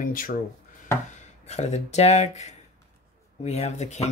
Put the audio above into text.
True. Cut of the deck. We have the King.